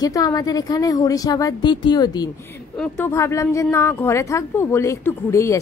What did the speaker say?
তো আমাদের এখানে হরিসভার দ্বিতীয় দিন, তো ভাবলাম যে না ঘরে থাকবো বলে একটু ঘুরেই আসি।